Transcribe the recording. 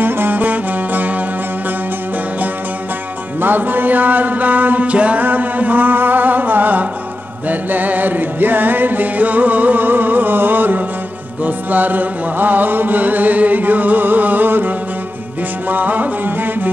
Nazlı yardan kem haberler geliyor, dostlarım ağlıyor, düşman gülüyor.